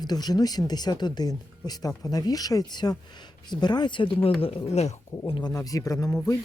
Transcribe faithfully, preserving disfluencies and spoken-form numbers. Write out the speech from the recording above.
В довжину сімдесят один. Ось так вона вішається. Збирається, я думаю, легко. Он вона в зібраному виді.